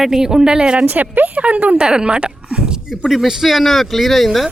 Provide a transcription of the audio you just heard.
ఉండలేరని చెప్పి అంటుంటారు అనమాట. ఇప్పుడు ఈ మిస్టరీ అన్న క్లియర్ అయిందా?